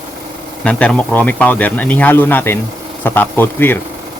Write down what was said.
ng thermochromic powder na inihalo natin sa top coat clear.